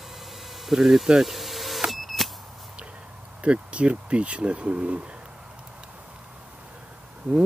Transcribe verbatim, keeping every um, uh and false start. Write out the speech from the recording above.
Пролетать как кирпич нафиг.